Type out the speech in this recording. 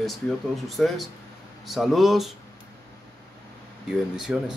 Despido a todos ustedes. Saludos y bendiciones.